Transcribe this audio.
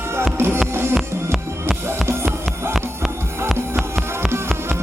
กันที